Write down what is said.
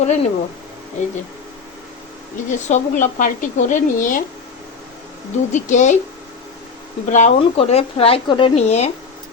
করে নেব। এই যে সবগুলো পাল্টি করে নিয়ে দুদিকেই ব্রাউন করে ফ্রাই করে নিয়ে।